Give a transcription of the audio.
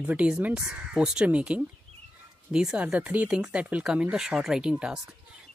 Advertisements, poster making. These are the three things that will come in the short writing task.